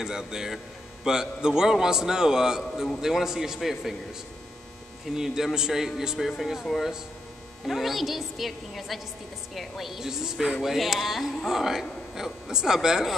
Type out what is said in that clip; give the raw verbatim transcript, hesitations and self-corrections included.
Out there, but the world wants to know. Uh, they, they want to see your spirit fingers. Can you demonstrate your spirit fingers for us? I don't really do spirit fingers. I just do the spirit wave. Just the spirit wave? Yeah. All right. That's not bad.